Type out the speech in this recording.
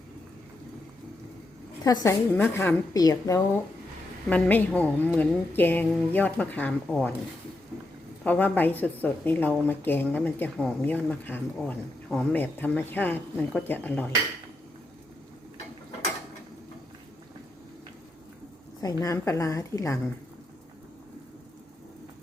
ถ้าใส่มะขามเปียกแล้ว มันไม่หอมเหมือนแกงยอดมะขามอ่อน เพราะว่าใบสดๆนี่เรามาแกงแล้วมันจะหอมยอดมะขามอ่อน หอมแบบธรรมชาติมันก็จะอร่อย ใส่น้ำปลาร้าที่หลัง